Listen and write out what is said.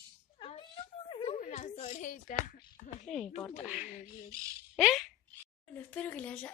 Una soreta. No me importa. ¿Eh? Bueno, espero que les haya